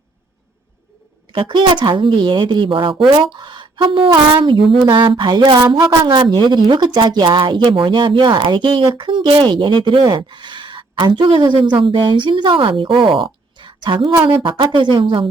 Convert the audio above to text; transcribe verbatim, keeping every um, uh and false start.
그러니까 크기가 작은 게 얘네들이 뭐라고? 현무암, 유문암, 반려암, 화강암 얘네들이 이렇게 짝이야. 이게 뭐냐면 알갱이가 큰 게 얘네들은 안쪽에서 생성된 심성암이고 작은 거는 바깥에서 형성.